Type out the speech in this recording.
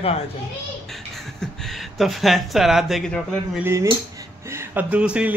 कहाँ है? चल। तो फ्रेंड्स आराध्या की चॉकलेट मिली नहीं और दूसरी।